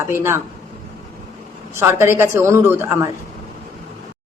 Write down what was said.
না। সরকারের কাছে অনুরোধ আমার।